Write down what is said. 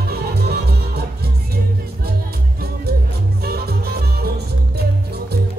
Aquí siempre tú verás con su terno de.